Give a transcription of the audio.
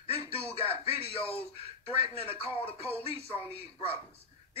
This dude got videos threatening to call the police on these brothers.